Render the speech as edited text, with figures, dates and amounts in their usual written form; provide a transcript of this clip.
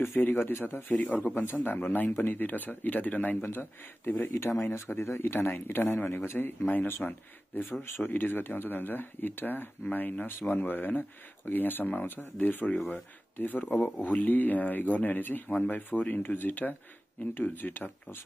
फेरि कति छ त? फेरि अर्को पनि छ नि त हाम्रो, 9 पनि तिर छ, इटातिर 9 पनि छ। त्यही भएर इटा माइनस कति त? इटा 9। इटा 9 भनेको चाहिँ -1। Therefore so it is कति आउँछ त भन्छ इटा -1 भयो, होइन? ओके, यहाँसम्म आउँछ। देयरफोर यो भयो। देयरफोर अब होल्ली गर्ने भने चाहिँ 1/4 into zeta into zeta plus।